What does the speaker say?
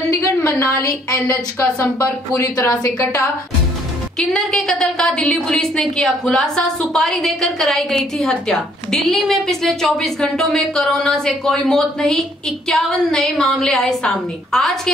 Chandigarh Manali NH का संपर्क पूरी तरह से कटा। किन्नर के कत्ल का दिल्ली पुलिस ने किया खुलासा, सुपारी देकर कराई गई थी हत्या। दिल्ली में पिछले 24 घंटों में कोरोना से कोई मौत नहीं, 51 नए मामले आए सामने। आज के।